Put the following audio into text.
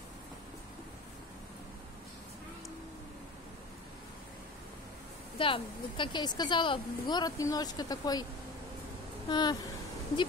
Да, как я и сказала, город немножечко такой.